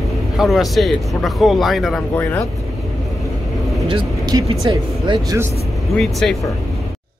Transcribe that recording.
How do I say it? For the whole line that I'm going at. And just keep it safe. Let's just do it safer.